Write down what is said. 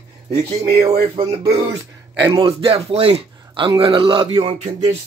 You keep me away from the booze, and most definitely, I'm going to love you unconditionally.